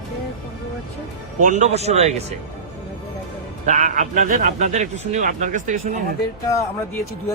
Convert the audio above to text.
15 বছর হয়ে গেছে। তা আপনাদের একটু শুনি, আপনার কাছ থেকে শুনি। আমাদেরটা আমরা দিয়েছি।